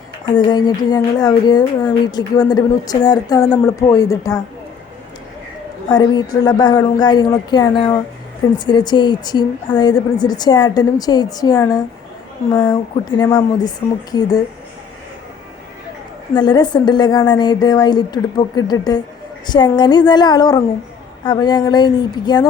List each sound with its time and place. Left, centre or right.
0.3 s speech: centre
5.9 s speech: centre
16.3 s speech: centre